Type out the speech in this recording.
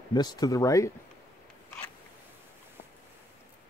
Missed to the right.